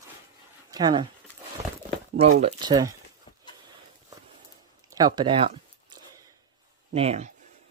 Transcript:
Kind of roll it to help it out. Now,